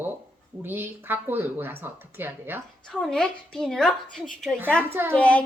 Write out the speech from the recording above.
우리 갖고 놀고 나서 어떻게 해야 돼요? 손을 비누로 30초 이상 맞아요.